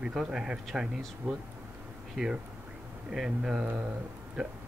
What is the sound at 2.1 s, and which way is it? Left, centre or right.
Speech, centre.